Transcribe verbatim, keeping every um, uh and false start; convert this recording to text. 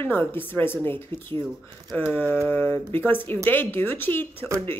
Know if this resonates with you, uh, because if they do cheat, or